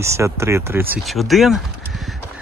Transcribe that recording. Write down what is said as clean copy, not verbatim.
53 31.